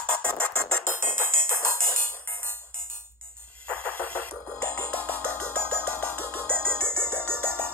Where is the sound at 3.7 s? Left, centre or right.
Left.